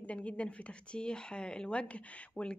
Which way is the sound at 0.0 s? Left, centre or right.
Left.